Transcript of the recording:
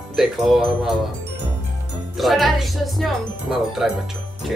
Dekla ova mala. Šta radiš s njom? Malo trajbača.